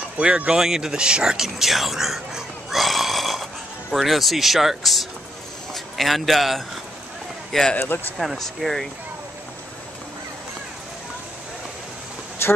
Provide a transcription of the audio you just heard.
We are going into the shark encounter. We're gonna go see sharks. And yeah, it looks kind of scary.